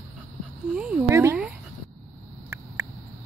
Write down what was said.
Yeah, you Ruby. are.